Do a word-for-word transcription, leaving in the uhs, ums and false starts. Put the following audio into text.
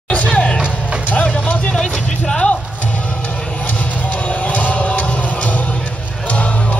谢谢。还有将毛巾呢一起举起来哦。